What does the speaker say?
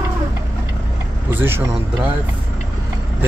Position on drive.